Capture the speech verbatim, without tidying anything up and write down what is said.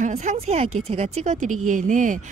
상세하게 제가 찍어드리기에는.